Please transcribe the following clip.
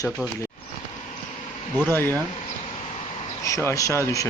Yapabilir. Burayı şu aşağı düşür.